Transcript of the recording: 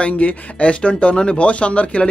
आएंगे। Ashton Turner ने बहुत शानदार खेला।